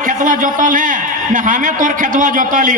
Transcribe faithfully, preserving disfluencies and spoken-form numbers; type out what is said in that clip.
खेतवा जोतल है ना हमें तोर खेतवा जोतल।